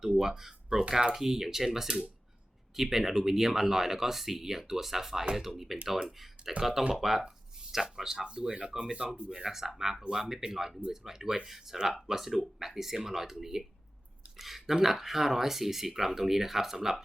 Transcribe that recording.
ตัว Pro 9 ที่อย่างเช่นวัสดุ ที่เป็นอลูมิเนียมอลลอยแล้วก็สีอย่างตัว Sapphire ตรงนี้เป็นต้น แต่ก็ต้องบอกว่าจับกระชับด้วยแล้วก็ไม่ต้องดูแลรักษามากเพราะว่าไม่เป็นรอยนิ้วมือเท่าไหร่ด้วยสำหรับวัสดุแมกนีเซียมอลลอยตรงนี้ น้ำหนัก 544 กรัมตรงนี้นะครับสำหรับ